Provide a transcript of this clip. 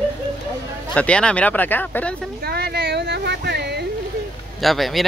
Tatiana, mira para acá, espérense. Dame una foto. Ya ve, miren.